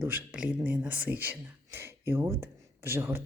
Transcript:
Дуже плідна і насичена. І от вже.